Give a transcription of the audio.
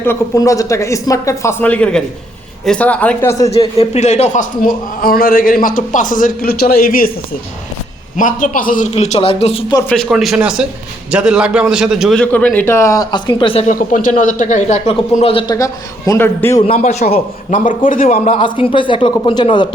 1,15,000 টাকা, smart card, first মালিকের গাড়ি। এছাড়া আরেকটা আছে যে এপ্রিলিয়া, এটাও ফার্স্ট ওনারের গাড়ি, মাত্র 5000 কিলো চলা, এবিএস আছে, মাত্র 5000 কিলো চলা, একদম সুপার ফ্রেশ কন্ডিশনে আছে। যাদের লাগবে আমাদের সাথে যোগাযোগ করবেন। এটা আস্কিং প্রাইস 1,55,000 টাকা, এটা 1,15,000 টাকা। Honda due number সহ, নাম্বার করে দেবো আমরা, আস্কিং প্রাইস 1,55,000।